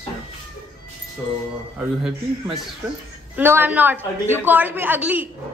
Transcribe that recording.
So, are you happy, my sister? No, I'm not. You called me ugly.